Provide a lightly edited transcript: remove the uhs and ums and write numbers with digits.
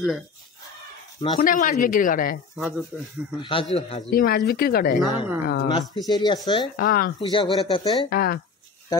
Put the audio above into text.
কোনে মাছ বিক্ৰী কৰে? হাজোতে। হাজো, হাজো। সি মাছ বিক্ৰী কৰে? না, না। মাছ ফিচাৰী আছে। পূজা কৰে তাতে।